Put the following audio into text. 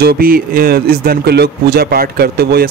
जो भी इस धर्म के लोग पूजा पाठ करते वो।